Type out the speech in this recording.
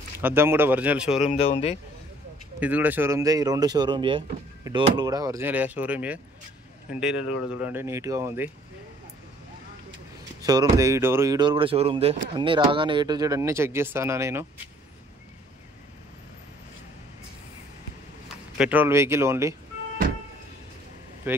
అద్దం కూడా ఒరిజినల్ షోరూమ్దే ఉంది. ఇది కూడా షోరూమ్దే. ఈ రెండు షోరూమ్యే. ఈ డోర్లు కూడా ఒరిజినల్ షోరూమే. ఇంటీరియర్ కూడా చూడండి, నీట్గా ఉంది. షోరూమ్దే ఈ డోరు. ఈ డోర్ కూడా షోరూమ్దే. అన్నీ రాగానే A to Z అన్నీ చెక్ చేస్తాను నేను. Petrol vehicle only.